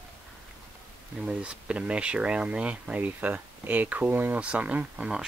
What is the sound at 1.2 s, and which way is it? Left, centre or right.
Speech, right.